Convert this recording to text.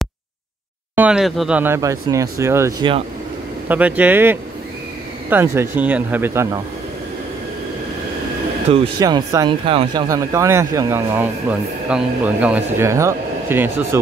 列车长110年10月27号，台北捷运淡水新线台北站哦。土象山开往象山的高亮线刚刚轮岗的时间后，7:45。